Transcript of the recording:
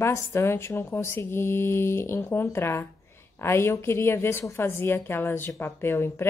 Bastante, não consegui encontrar. Aí eu queria ver se eu fazia aquelas de papel impresso.